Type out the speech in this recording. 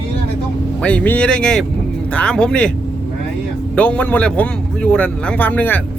มีนะในตุ้ง ไม่มีได้ไง ถามผมนี่ ไหนอ่ะ ดงมันหมดเลยผมอยู่นั่นหลังฟาร์มนึงอ่ะ